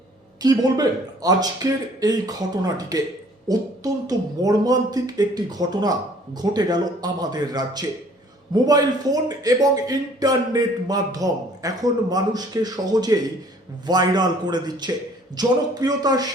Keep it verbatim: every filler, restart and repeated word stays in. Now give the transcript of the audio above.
কি বলবেন আজকের এই ঘটনাটিকে? অত্যন্ত মর্মান্তিক একটি ঘটনা ঘটে গেল আমাদের রাজ্যে। মোবাইল ফোন এবং ইন্টারনেট মাধ্যম এখন মানুষকে সহজেই ভাইরাল করে দিচ্ছে, জনপ্রিয়তার।